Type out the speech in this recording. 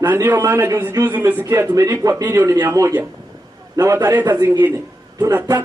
Na ndiyo maana juzi juzi umesikia tumelipwa bilioni 100 na wataleta zingine. Tunataka.